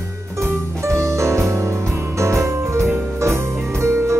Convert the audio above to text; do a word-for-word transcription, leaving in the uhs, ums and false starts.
(no speech)